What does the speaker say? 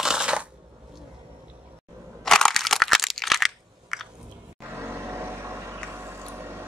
(no speech)